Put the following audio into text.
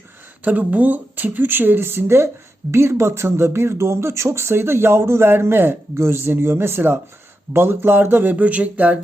Tabi bu tip 3 eğrisinde bir batında bir doğumda çok sayıda yavru verme gözleniyor. Mesela balıklarda ve böceklerde.